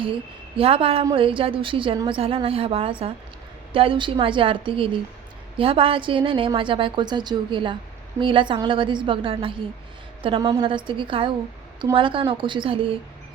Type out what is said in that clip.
ह्या बाळामुळे ज्या दिवशी जन्म झाला ना ह्या बाळाचा, त्या दिवशी माझी आरती गेली. ह्या बाळाच्या येण्याने माझ्या बायकोचा जीव गेला. मी हिला चांगलं कधीच बघणार नाही. तर रमा म्हणत असते की काय हो, तुम्हाला का नकोशी झाली आहे?